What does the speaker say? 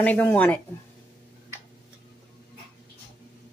Even want it.